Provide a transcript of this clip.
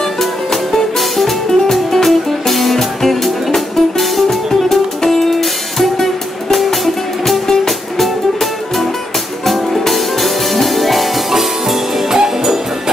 (no speech)